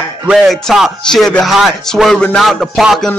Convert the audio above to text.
Rag top, Chevy high, swerving out the parking.